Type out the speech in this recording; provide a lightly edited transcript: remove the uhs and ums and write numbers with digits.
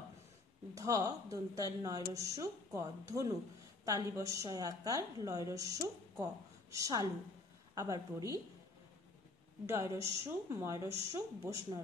ধ দন্তার নয়রস্যু ক ধনুক, তালিবস্বয় আকার লয়রস্যু ক শালু। আবার পড়ি, ডয়রস্যু ময়রস্যু বৈষ্ণব।